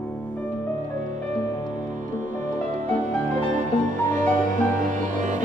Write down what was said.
(no speech)